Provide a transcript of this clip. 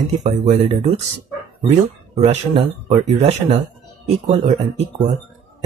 Identify whether the roots real, rational, or irrational, equal or unequal,